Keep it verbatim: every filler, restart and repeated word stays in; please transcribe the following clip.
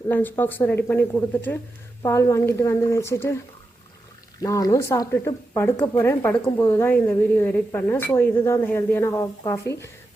Lunch பாக்ஸும் ready பண்ணி கொடுத்துட்டு, பால் வாங்கிட்டு வந்து வச்சுட்டு, நானும் சாப்பிட்டுட்டு படுக்க போகிறேன். படுக்கும்போது தான் இந்த வீடியோ எடிட் பண்ணேன். ஸோ இதுதான் அந்த ஹெல்த்தியான காஃபி.